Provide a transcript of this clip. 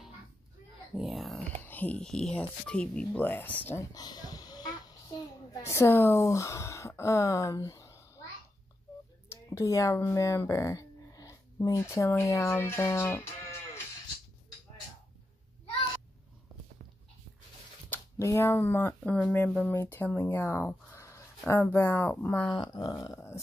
Yeah, he has the TV blasting. So, do y'all remember me telling y'all about? Do y'all remember me telling y'all about my